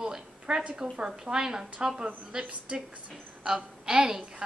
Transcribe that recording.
And practical for applying on top of lipsticks of any